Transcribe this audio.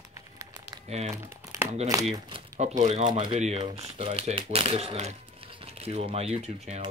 And I'm going to be uploading all my videos that I take with this thing to my YouTube channel.